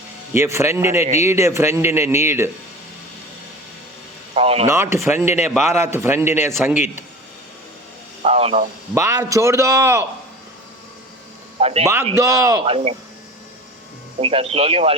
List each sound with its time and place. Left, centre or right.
0.3 s a man's voice: centre
4.4 s speech: right
4.7 s a man's voice: centre
8.2 s speech: right
9.0 s a man's voice: centre
11.6 s speech: right
12.1 s a man's voice: centre
12.6 s speech: right
14.2 s speech: right